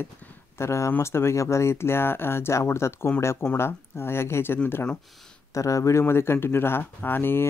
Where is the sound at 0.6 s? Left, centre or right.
Left.